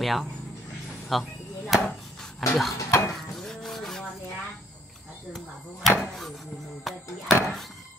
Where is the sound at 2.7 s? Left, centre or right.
Left.